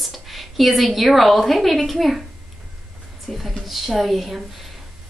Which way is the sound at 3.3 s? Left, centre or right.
Centre.